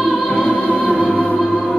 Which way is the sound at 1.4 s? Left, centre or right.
Centre.